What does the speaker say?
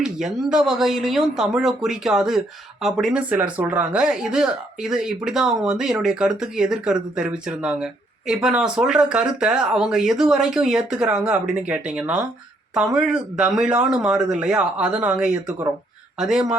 எந்த வகையிலையும் தமிழை குறிக்காது அப்படின்னு சிலர் சொல்கிறாங்க. இது இது இப்படி தான் அவங்க வந்து என்னுடைய கருத்துக்கு எதிர்கருத்து தெரிவிச்சிருந்தாங்க. இப்போ நான் சொல்கிற கருத்தை அவங்க எது வரைக்கும் ஏற்றுக்கிறாங்க அப்படின்னு கேட்டிங்கன்னா, தமிழ் தமிழான்னு மாறுது இல்லையா, அதை நாங்கள் ஏற்றுக்கிறோம். அதே மாதிரி.